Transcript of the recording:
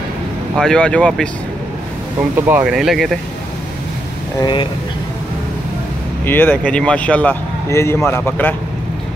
आ जाओ आ जाओ वापिस, तुम तो भागने ही लगे थे। ये देखें जी माशाल्लाह, ये जी हमारा बकरा है।